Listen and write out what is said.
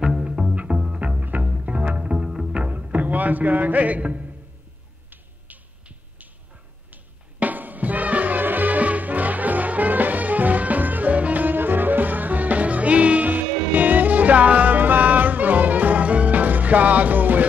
You wise guy, hey. Each time I roam Chicago.